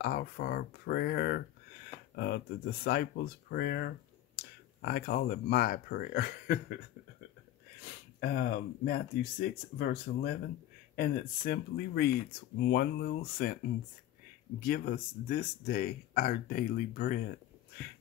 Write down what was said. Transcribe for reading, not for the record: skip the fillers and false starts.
Our Father prayer, the disciples' prayer. I call it my prayer. Matthew 6, verse 11, and it simply reads one little sentence: give us this day our daily bread.